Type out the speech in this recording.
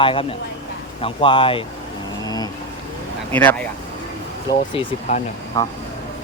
ายครับเนี่ย หนังควาย นี่นะครับ โล40,000อ่ะ ฮะ